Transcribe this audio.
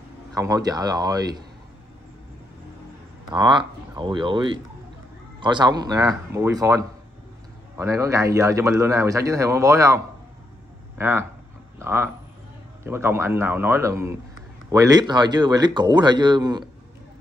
Không hỗ trợ rồi. Đó, ôi ôi, có sóng nè, Mobifone. Hồi nay có ngày giờ cho mình luôn nè, 16 9 theo bối không? Nè, đó. Chứ mất công anh nào nói là quay clip thôi chứ quay clip cũ thôi chứ.